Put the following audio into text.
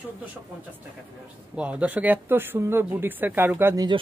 1450 টাকা। ওয়াও দর্শক, এত সুন্দর বুটিক্সের কারুকাজ, নিজস্ব।